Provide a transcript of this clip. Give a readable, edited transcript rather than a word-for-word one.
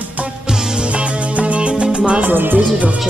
Muslim Digital.